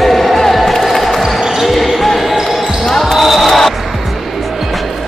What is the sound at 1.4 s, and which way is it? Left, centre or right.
Basketball bounce, centre.